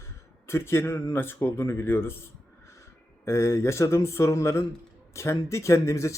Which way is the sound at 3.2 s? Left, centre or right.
Left.